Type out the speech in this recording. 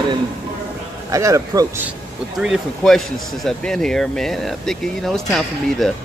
And I got approached with three different questions since I've been here, man. And I'm thinking, you know, it's time for me to